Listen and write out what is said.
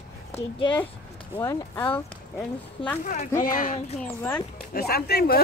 He just went out and smacked, and then when he run, Something.